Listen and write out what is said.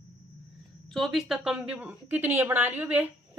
24 तक कम भी कितनी है बना लियो बे।